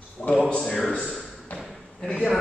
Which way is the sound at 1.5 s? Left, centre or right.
Left.